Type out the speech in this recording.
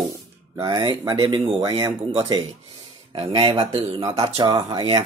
Đấy, ban đêm đi ngủ anh em cũng có thể nghe và tự nó tắt cho anh em.